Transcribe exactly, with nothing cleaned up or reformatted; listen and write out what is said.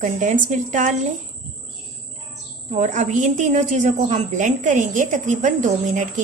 Condense milk डाल लें और अब इन तीनों चीज़ों को हम ब्लेंड करेंगे तकरीबन दो मिनट के।